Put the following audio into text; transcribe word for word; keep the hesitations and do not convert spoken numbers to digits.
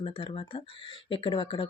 తర్వాత ఎక్కడక్కడ.